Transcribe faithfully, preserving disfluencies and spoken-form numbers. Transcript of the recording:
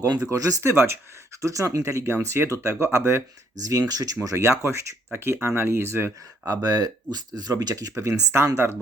Wykorzystywać sztuczną inteligencję do tego, aby zwiększyć może jakość takiej analizy, aby zrobić jakiś pewien standard.